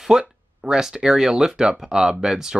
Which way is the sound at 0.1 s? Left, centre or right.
Centre.